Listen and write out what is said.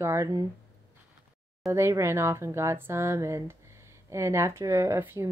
Garden. So they ran off and got some, and after a few